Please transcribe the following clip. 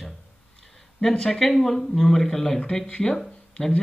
Then second one numerical I will take here, that is.